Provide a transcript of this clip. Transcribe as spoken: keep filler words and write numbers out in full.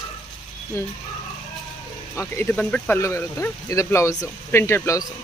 ಹ್ಞೂ ಓಕೆ, ಇದು ಬಂದ್ಬಿಟ್ಟು ಪಲ್ಲು ಬರುತ್ತೆ. ಇದು blouse, printed blouse.